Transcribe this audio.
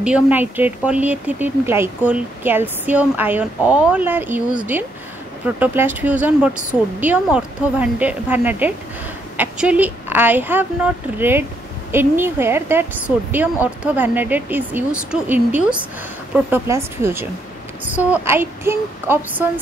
Sodium nitrate, polyethylene glycol, calcium ion, all are used in protoplast fusion, but sodium orthovanadate, actually I have not read anywhere that sodium orthovanadate is used to induce protoplast fusion. So I think option